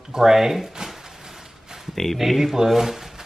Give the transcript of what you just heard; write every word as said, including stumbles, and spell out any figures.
Gray, Navy. Navy blue,